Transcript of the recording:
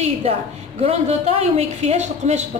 سيده grande taille وما يكفيهاش القماش.